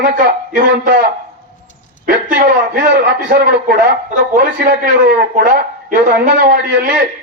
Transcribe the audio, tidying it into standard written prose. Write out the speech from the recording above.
ತನಕ ಇರುವಂತ ವ್ಯಕ್ತಿಗಳು, ಆಫೀಸರ್ಗಳು ಕೂಡ ಅಥವಾ ಪೊಲೀಸ್ ಇಲಾಖೆಯವರು ಕೂಡ ಇವತ್ತು ಅಂಗನವಾಡಿಯಲ್ಲಿ.